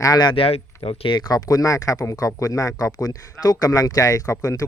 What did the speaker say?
แล้วเดี๋ยว โอเค ขอบคุณมากครับผม ขอบคุณมาก ขอบคุณทุกกำลังใจ ขอบคุณทุก